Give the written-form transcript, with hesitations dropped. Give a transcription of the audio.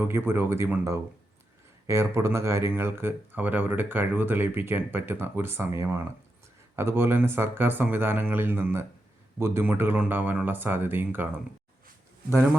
പുരോഗതിയും ഉണ്ടാവും. ഏർപ്പെടുന്ന കാര്യങ്ങൾക്ക് അവരവരുടെ കഴിവ് തെളിയിപ്പിക്കാൻ പറ്റുന്ന ഒരു സമയമാണ്. അതുപോലെ തന്നെ സർക്കാർ സംവിധാനങ്ങളിൽ നിന്ന് ബുദ്ധിമുട്ടുകൾ ഉണ്ടാവാനുള്ള സാധ്യതയും കാണുന്നു. ധനുമാ.